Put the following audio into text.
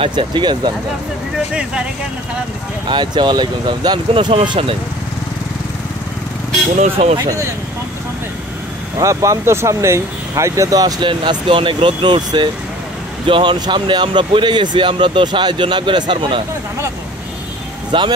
আচ্ছা ঠিক আছে, যান। আচ্ছা ওয়ালাইকুম সালাম, যান, কোনো সমস্যা নেই, কোনো সমস্যা নেই। হ্যাঁ পাম্প তো সামনেই, হাইটে তো আসলেন, আজকে অনেক রৌদ্র উঠছে, যখন সামনে আমরা পড়ে গেছি আমরা তো সাহায্য না করে ছাড়বো না।